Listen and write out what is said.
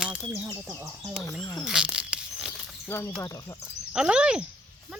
ซุมนี้เฮาบ่ต้องเอา เฮาไว้มันใหญ่ก่อน นอนนี่บ่ดอกเนาะ เอาเลย มัน